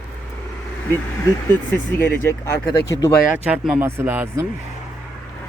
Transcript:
Bir dıt dıt sesi gelecek. Arkadaki dubaya çarpmaması lazım.